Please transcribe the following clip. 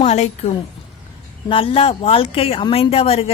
அலைக்கும். நல்ல வாழ்க்கை அமைந்தவர்கள்.